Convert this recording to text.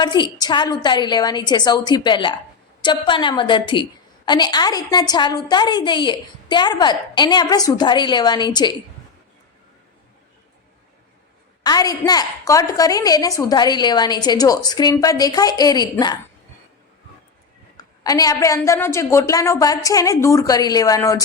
ઉપરથી છાલ ઉતારી લેવાની છે સૌથી પહેલાં ચપ્પાના મદદથી. અને આ રીતના છાલ ઉતારી દઈએ ત્યારબાદ એને આપણે સુધારી લેવાની છે. આ રીતના કટ કરીને એને સુધારી લેવાની છે, જો સ્ક્રીન પર દેખાય એ રીતના. અને આપણે અંદરનો જે ગોટલાનો ભાગ છે એને દૂર કરી લેવાનો છે.